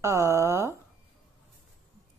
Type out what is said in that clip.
A.